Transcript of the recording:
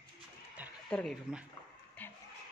Tar ga iba ma.